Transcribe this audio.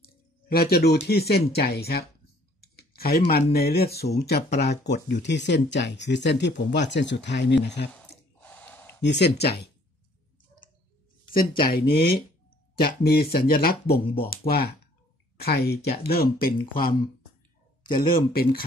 เราจะดูที่เส้นใจครับ ไขมันในเลือดสูงจะปรากฏอยู่ที่เส้นใจ คือเส้นที่ผมวาดเส้นสุดท้ายนี่นะครับ นี่เส้นใจ เส้นใจนี้จะมีสัญลักษณ์บ่งบอกว่าใครจะเริ่มเป็นไข